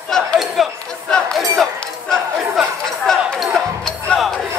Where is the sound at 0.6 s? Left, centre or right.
Centre.